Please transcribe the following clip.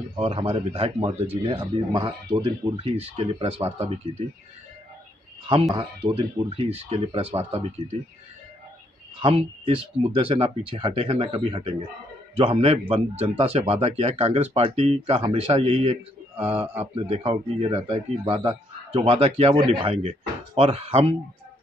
और हमारे विधायक महोदय जी ने अभी 2 दिन पूर्व ही इसके लिए प्रेस वार्ता भी की थी। हम 2 दिन पूर्व ही इसके लिए प्रेस वार्ता भी की थी। हम इस मुद्दे से ना पीछे हटे हैं, ना कभी हटेंगे। जो हमने जनता से वादा किया है, कांग्रेस पार्टी का हमेशा यही एक आपने देखा हो कि ये रहता है कि वादा, जो वादा किया वो निभाएंगे। और हम।